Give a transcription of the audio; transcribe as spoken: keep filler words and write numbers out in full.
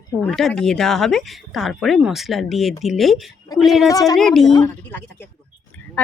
কুলটা দিয়ে দেওয়া হবে। তারপরে মশলা দিয়ে দিলেই কুলের আচার রেডি।